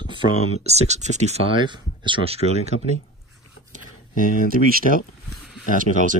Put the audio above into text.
From 655, it's an Australian company, and they reached out, asked me if I was